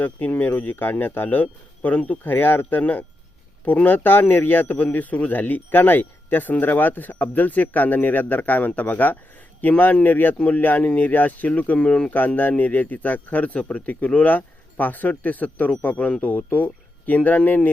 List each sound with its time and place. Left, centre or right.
0.0 s a man's voice: left
12.4 s a man's voice: left